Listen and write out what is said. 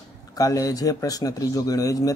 કાલે જે પ્રશ્ન ત્રીજો ગણ્યો એ જ મેં.